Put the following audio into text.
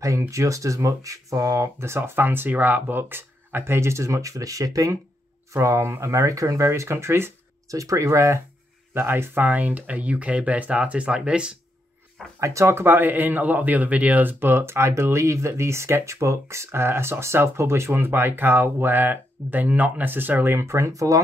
Paying just as much for the sort of fancier art books. I pay just as much for the shipping from America and various countries. So it's pretty rare that I find a UK-based artist like this. I talk about it in a lot of the other videos, but I believe that these sketchbooks are sort of self-published ones by Carl where they're not necessarily in print for long.